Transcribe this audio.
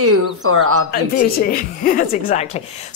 Do for our beauty. Yes, exactly.